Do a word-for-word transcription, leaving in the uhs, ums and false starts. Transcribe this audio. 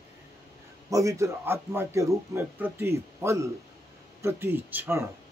पवित्र आत्मा के रूप में प्रति पल, प्रति क्षण।